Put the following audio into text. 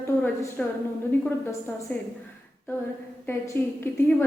तो रजिस्टर नोंदणीकृत दस्ता असेल तर त्याची कितीही.